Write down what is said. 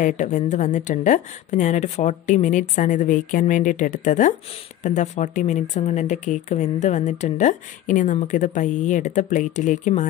ആയിട്ട് വെന്ത് വന്നിട്ടുണ്ട്. അപ്പോൾ ഞാനൊരു 40 മിനിറ്റ്സാണ് ഇത് വേവിക്കാൻ വേണ്ടിയിട്ട് എടുത്തത്. അപ്പോൾ എന്താ 40 മിനിറ്റ്സും കൊണ്ട് എന്റെ കേക്ക് വെന്ത് വന്നിട്ടുണ്ട്. ഇനി നമുക്കിത് പയ്യെ എടുത്ത് പ്ലേറ്റിലേക്ക് മാറ്റി.